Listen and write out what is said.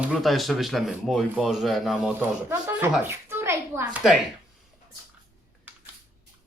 Gluta jeszcze wyślemy. Mój Boże, na motorze. No to Słuchaj, w której była? W tej.